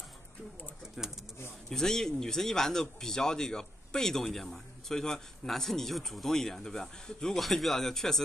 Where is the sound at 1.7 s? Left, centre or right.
Centre.